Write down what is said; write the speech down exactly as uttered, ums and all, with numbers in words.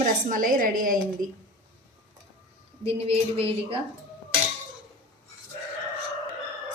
Rasmalai ready అయింది. దీన్ని వేడి వేడిగా.